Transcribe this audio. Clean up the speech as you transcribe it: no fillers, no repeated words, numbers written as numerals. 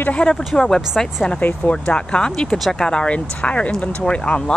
To head over to our website, santafeford.com. You can check out our entire inventory online.